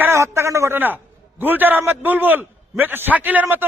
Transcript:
হত্যাকাণ্ড ঘটনা, গুলজার আহমেদ বুলবুল, শাকিলের মতো।